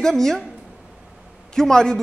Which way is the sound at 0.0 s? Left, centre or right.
Centre.